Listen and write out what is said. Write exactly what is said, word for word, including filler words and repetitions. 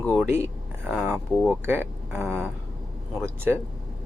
കൂടി പൂവൊക്കെ മുറിച്ച്.